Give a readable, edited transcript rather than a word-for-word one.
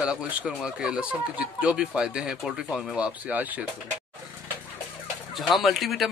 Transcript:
कोशिश करूँगा कि लहसुन के जो भी फ़ायदे हैं पोल्ट्री फार्म में वो आपसे आज शेयर करूँ। जहाँ मल्टीविटामिन।